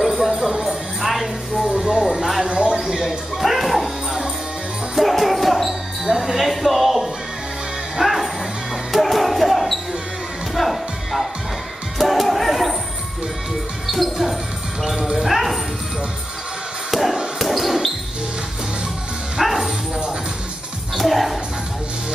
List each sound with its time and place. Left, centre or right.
0.0 s music: centre
1.0 s music: centre
1.8 s music: centre
2.4 s a sound: right
2.8 s music: centre
4.9 s basketball bounce: centre
6.0 s music: centre
8.9 s basketball bounce: centre
10.5 s music: centre
13.8 s music: centre
16.9 s chop: centre
17.4 s a sound: centre
19.3 s bow-wow: centre
21.0 s music: centre